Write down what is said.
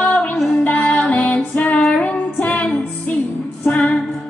Going down and sure in Tennessee time.